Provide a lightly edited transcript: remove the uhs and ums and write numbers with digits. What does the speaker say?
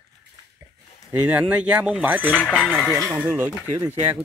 Thì anh nói giá 47 triệu 500 này thì anh còn thương lượng chút xíu tiền xe.